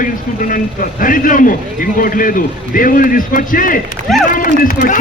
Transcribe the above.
ఉపయోగించుకుంటున్నంత దరిద్రము ఇంకోటి లేదు. దేవుని తీసుకొచ్చి, శ్రీరాముని తీసుకొచ్చి.